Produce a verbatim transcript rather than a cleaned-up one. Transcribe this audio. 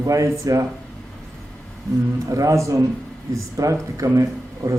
Розвивається разом із практиками.